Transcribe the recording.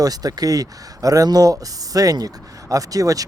Ось такий Renault Scenic. Автівочка.